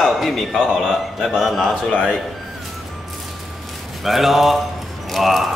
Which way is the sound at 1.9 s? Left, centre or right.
Left.